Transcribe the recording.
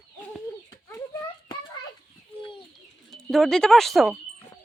দৌড় দিতে পারছো?